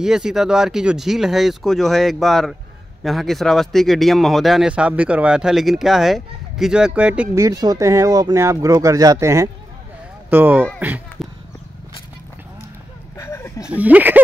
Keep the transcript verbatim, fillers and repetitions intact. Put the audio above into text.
ये सीता द्वार की जो झील है इसको जो है एक बार यहाँ की श्रावस्ती के डीएम महोदया ने साफ भी करवाया था, लेकिन क्या है कि जो एक्वेटिक बीड्स होते हैं वो अपने आप ग्रो कर जाते हैं। तो ये।